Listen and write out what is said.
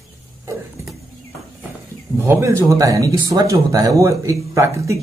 Vowel जो होता है यानी कि स्वर जो होता है वो एक प्राकृतिक।